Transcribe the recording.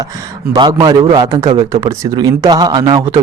ಬಾಗ್ಮಾರಿ ಅವರು ಆತಂಕ ವ್ಯಕ್ತಪಡಿಸಿದರು. ಇಂತಹ ಅನಾಹುತ.